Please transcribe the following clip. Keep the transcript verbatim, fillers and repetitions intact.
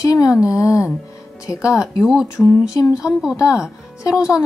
보시면은 제가 요 중심 선보다 세로선을